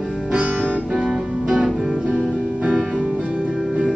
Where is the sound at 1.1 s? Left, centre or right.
Centre.